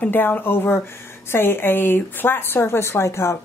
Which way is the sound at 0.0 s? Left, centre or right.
Left.